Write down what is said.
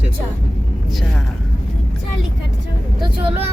চা। চা। তো চলো।